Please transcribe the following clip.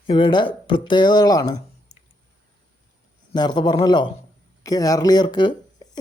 ഇവയുടെ പ്രത്യേകതകളാണ്. നേരത്തെ പറഞ്ഞല്ലോ, കേരളീയർക്ക്.